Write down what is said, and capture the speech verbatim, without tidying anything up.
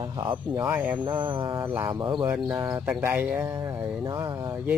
Hộp nhỏ em nó làm ở bên Tân Tây á, rồi nó với.